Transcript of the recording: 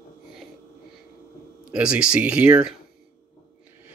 As you see here.